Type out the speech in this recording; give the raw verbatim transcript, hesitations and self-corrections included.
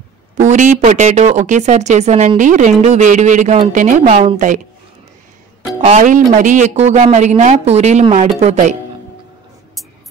Puri potato ఒకేసారి చేశానండి. రెండు వేడివేడిగా ఉంటేనే బాగుంటాయి. ఆయిల్ మరీ ఎక్కువగా మరిగినా పూరీలు మాడిపోతాయి.